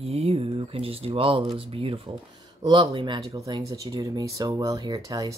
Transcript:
You can just do all those beautiful, lovely, magical things that you do to me so well here at Taliah's